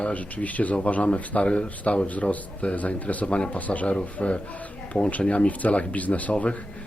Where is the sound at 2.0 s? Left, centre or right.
Left.